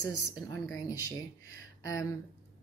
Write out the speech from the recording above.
This is an ongoing issue.